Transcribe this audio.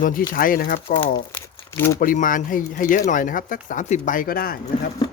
นวนที่ใช้นะครับ ก็ดูปริมาณให้เยอะหน่อยนะครับสัก 30 ใบก็ได้นะครับ